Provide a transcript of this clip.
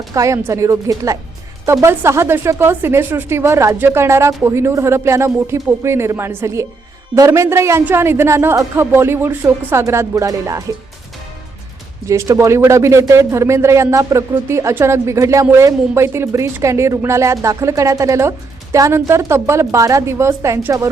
कायमचा निरोप घेतलाय. तब्बल 6 दशकं सिनेसृष्टीवर राज्य करणारा कोहिनूर हरपल्यानं मोठी पोकळी निर्माण झाली आहे. धर्मेंद्र यांच्या निधनानं अख्खं बॉलिवूड शोकसागरात बुडालेलं आहे. ज्येष्ठ बॉलिवूड अभिनेते धर्मेंद्र यांना प्रकृती अचानक बिघडल्यामुळे मुंबईतील ब्रीच कँडी रुग्णालयात दाखल करण्यात आलेलं. त्यानंतर तब्बल 12 दिवस त्यांच्यावर